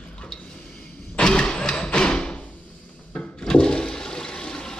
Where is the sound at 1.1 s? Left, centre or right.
Left.